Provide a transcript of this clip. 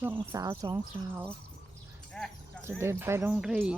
สองสาวสองสาว จะเดินไปโรงเรียน